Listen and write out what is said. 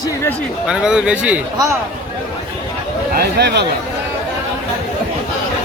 বেশি। পানের বাজার বেশি? হ্যাঁ। হাই ফাই বাজার।